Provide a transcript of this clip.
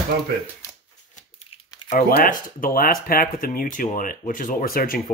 Bump it. The last pack with the Mewtwo on it, which is what we're searching for.